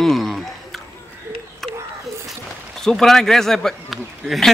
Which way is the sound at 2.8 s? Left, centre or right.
Centre.